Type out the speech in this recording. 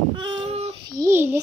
Filha.